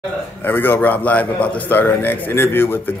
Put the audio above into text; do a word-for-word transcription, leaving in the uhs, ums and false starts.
There we go, Rob Live, about to start our next interview with the